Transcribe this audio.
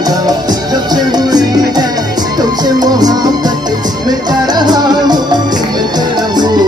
जब से हुई है तुमसे मोहब्बत, मिलता रहा हूँ, मिलता रहूँगा।